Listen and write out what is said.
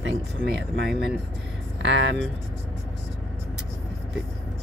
Think for me at the moment. But